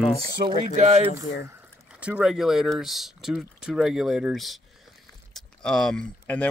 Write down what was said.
So we dive Recreational gear. two regulators, and then.